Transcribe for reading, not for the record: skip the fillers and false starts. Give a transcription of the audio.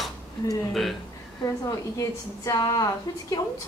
네. 네. 그래서 이게 진짜 솔직히 엄청.